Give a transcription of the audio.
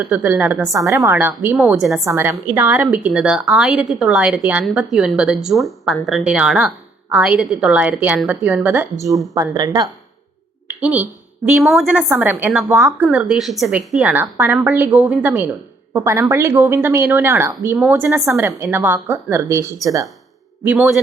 നേതൃത്വത്തിൽ നടന്ന സമരമാണ് വിമോചന സമരം. ഇതാരംഭിക്കുന്നത് 1959 ജൂൺ 12-നാണ്. 1959 ജൂൺ 12. ഇനി വിമോചന സമരം എന്ന വാക്ക് നിർദ്ദേശിച്ച വ്യക്തിയാണ് പനമ്പള്ളി ഗോവിന്ദമേനോൻ. അപ്പോൾ പനമ്പള്ളി ഗോവിന്ദമേനോനാണ് വിമോചന സമരം എന്ന വാക്ക് നിർദ്ദേശിച്ചത്. വിമോചന